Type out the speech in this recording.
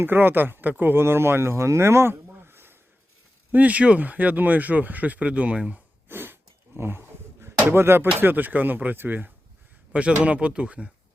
Крата такого нормального нема. Ну нічого, я думаю, що щось придумаємо. О. Хіба де підсвіточка воно працює. А зараз вона потухне.